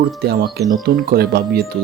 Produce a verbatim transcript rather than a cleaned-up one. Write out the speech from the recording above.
মুহূর্তে আমাকে নতুন করে ভাবিয়ে তুলছে।